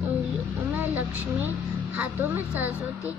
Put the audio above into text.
उंगलियों में लक्ष्मी, हाथों में सरस्वती।